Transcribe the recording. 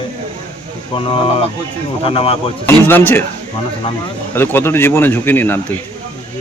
কোনো ওঠানামা করছে। মানুষ নামছে? মানুষ নামছে। তাহলে কতটা জীবনে ঝুঁকি নিয়ে নামতে হচ্ছে?